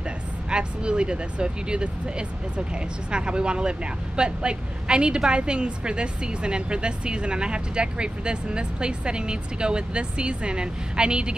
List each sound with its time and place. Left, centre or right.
0.5 s a woman's voice: centre